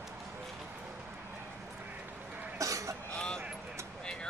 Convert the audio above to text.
Hey,